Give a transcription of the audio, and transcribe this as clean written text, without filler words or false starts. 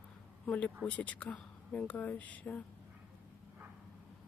Малипусечка мигающая.